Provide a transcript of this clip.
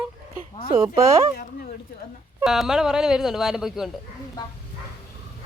Super. അമ്മയുടെ പുറകെ വരുന്നുണ്ട് വാലും പൊക്കിക്കൊണ്ട്.